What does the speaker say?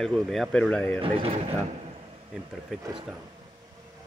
Algo de humedad, pero la de Derlei está en perfecto estado.